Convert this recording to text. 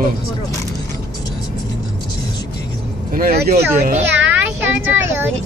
현아, 여기 어디야? 현아, 여기.